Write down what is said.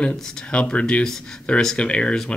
To help reduce the risk of errors when